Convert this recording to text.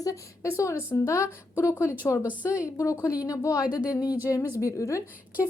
Ve sonrasında brokoli çorbası. Brokoli yine bu ayda deneyeceğimiz bir ürün.